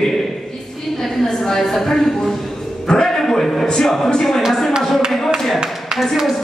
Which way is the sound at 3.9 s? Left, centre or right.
Centre.